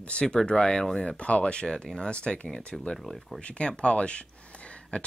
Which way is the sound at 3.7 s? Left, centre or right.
Left.